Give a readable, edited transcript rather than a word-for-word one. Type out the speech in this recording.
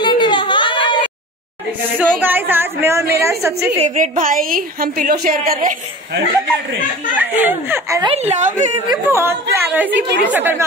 So guys, आज मैं और मेरा सबसे फेवरेट भाई हम पिलो शेयर कर रहे हैं। And I love him, ये बहुत प्यारा है, इसकी पूरी शक्ल में।